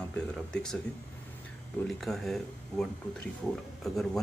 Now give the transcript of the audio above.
पे अगर आप देख सकें तो लिखा है 1 2 3 4। अगर 1।